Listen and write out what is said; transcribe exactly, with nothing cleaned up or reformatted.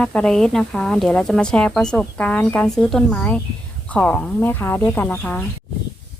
กเรสนะคะ เดี๋ยวเราจะมาแชร์ประสบการณ์การซื้อต้นไม้ของแม่ค้าด้วยกันนะคะ